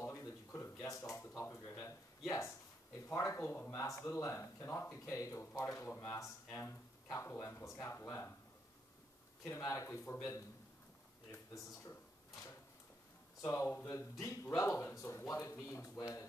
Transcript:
That you could have guessed off the top of your head? Yes, a particle of mass little m cannot decay to a particle of mass m, capital M plus capital M, kinematically forbidden if this is true. Okay? So the deep relevance of what it means when a